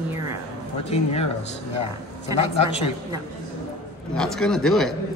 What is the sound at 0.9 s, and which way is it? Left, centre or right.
Speech, centre.